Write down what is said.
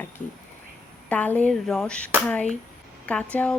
থাকি। তালের রস খাই, কাঁচা।